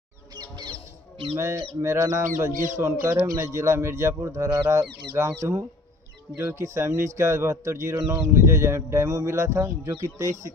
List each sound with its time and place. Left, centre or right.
0.4 s bird: right
1.3 s speech: right
3.3 s speech: right
6.3 s speech: right